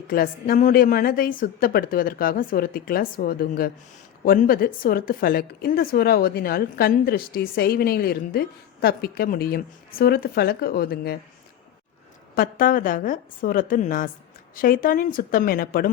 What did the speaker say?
இக்லாஸ். நம்முடைய மனதை சுத்தப்படுத்துவதற்காக சூரத் இக்லாஸ் ஓதுங்க. 9 சூரத்து ஃபலக். இந்த சூரா ஓதினால் கண் திருஷ்டி செய்வினையிலிருந்து தப்பிக்க முடியும். சூரத்து ஃபலக் ஓதுங்க. 10வதாக சூரத்து நாஸ். ஷைத்தானின் சுத்தம் எனப்படும்.